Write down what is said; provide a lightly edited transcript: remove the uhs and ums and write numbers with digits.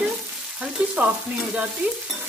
हल्की सॉफ्ट नहीं हो जाती।